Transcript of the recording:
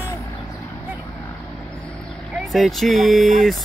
Say cheese.